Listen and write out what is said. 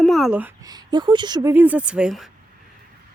Мало. Я хочу, щоб він зацвив.